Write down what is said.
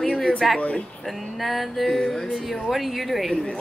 We are back with another video. What are you doing?